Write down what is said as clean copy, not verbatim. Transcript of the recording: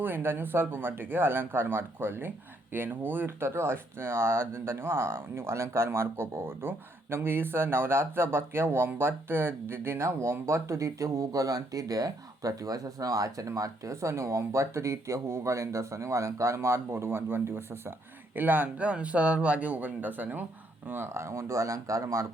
ಹೂವಿಂದ ನೀವು ಸ್ವಲ್ಪ ಮಟ್ಟಿಗೆ ಅಲಂಕಾರ ಮಾಡ್ಕೊಳ್ಳಿ. ಏನು ಹೂ ಇರ್ತದೋ ಅಷ್ಟು ಅದರಿಂದ ನೀವು ಅಲಂಕಾರ ಮಾಡ್ಕೋಬಹುದು. ನಮಗೆ ಈ ಸಲ ನವರಾತ್ರ ಬಗ್ಗೆ 9 ದಿನ 9 ರೀತಿಯ ಹೂಗಳು ಅಂತಿದೆ. ಪ್ರತಿ ವರ್ಷ ಸಹ ನಾವು ಆಚರಣೆ ಮಾಡ್ತೇವೆ. ಸೊ ನೀವು 9 ರೀತಿಯ ಹೂಗಳಿಂದ ಸಹ ನೀವು ಅಲಂಕಾರ ಮಾಡ್ಬೋದು ಒಂದು ಒಂದು ದಿವಸ ಸಹ. ಇಲ್ಲ ಅಂದರೆ ಒಂದು ಸರಳವಾಗಿ ಹೂಗಳಿಂದ ಸಹ ನೀವು ಒಂದು ಅಲಂಕಾರ.